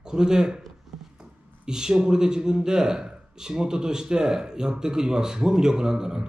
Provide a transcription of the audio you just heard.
これで一生これで自分で仕事としてやっていくにはすごい魅力なんだなと。